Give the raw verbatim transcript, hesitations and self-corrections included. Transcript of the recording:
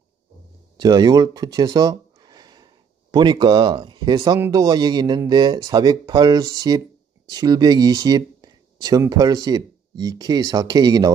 자, 이걸 터치해서 보니까 해상도가 여기 있는데 사백팔십, 칠백이십, 천팔십, 이 케이, 사 케이 여기 나와.